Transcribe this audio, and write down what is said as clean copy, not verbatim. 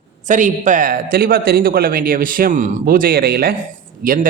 சரி, இப்போ தெளிவாக தெரிந்து கொள்ள வேண்டிய விஷயம், பூஜை அறையில் எந்த